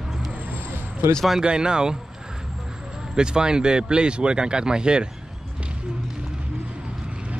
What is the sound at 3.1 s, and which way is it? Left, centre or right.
Speech, right.